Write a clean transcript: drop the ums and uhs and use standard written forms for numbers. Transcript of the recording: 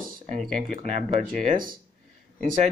And you can click on app.js. Inside